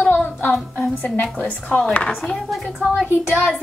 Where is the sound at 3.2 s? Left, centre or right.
Left.